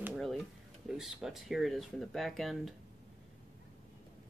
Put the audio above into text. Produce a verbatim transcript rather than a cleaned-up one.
Really loose, but here it is from the back end.